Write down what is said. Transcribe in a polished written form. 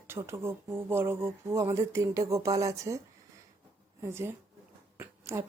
ছোট গপু, বড় গপু, আমাদের তিনটে গোপাল আছে। এই যে, আর।